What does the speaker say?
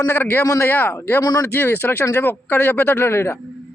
దగ్గర గేమ్ ఉందయ్యా, గేమ్ ఉండి తీ సెలక్షన్ చెప్పి ఒక్కడే చెప్పేటట్లు ఈడ.